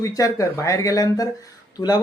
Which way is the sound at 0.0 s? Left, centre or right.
Left.